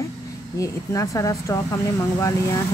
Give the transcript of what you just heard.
ये इतना सारा स्टॉक हमने मंगवा लिया है।